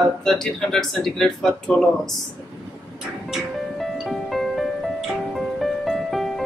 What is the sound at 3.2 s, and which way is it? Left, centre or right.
Music, centre.